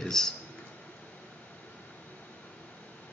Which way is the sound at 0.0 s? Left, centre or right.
Centre.